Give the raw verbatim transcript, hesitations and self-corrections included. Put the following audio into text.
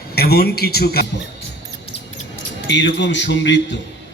এমন কিছু পথ এইরকম সমৃদ্ধ।